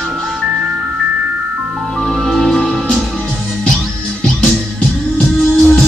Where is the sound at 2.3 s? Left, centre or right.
Centre.